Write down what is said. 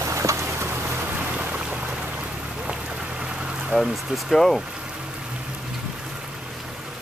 Adam's Disco.